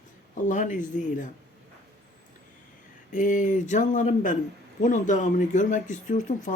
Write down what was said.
Allah'ın izniyle. Canlarım benim. Bunun devamını görmek istiyorsun.